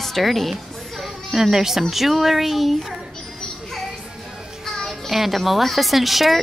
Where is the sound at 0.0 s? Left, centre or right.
Centre.